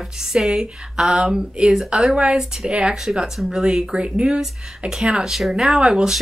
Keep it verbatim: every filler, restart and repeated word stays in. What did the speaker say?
To say um, is otherwise today I actually got some really great news. I cannot share now. I will share.